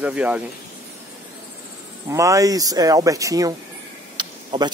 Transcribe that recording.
A viagem. Mas Albertinho.